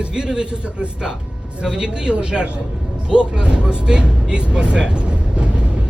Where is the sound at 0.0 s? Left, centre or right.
Centre.